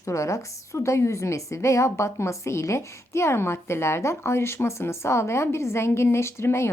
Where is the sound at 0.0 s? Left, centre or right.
Left.